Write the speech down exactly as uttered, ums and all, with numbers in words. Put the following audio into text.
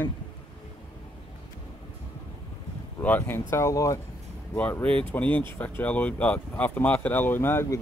Right hand tail light, right rear twenty inch factory alloy, uh, aftermarket alloy mag with